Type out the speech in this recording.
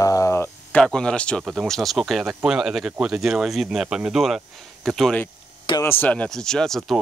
Как он растет, потому что, насколько я так понял, это какое-то деревовидное помидора, которое колоссально отличается. То